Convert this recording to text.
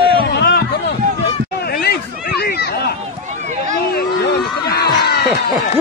Come on.